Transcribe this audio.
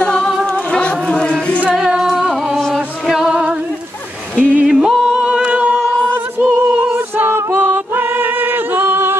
Og skjold. I moders bruser på brede.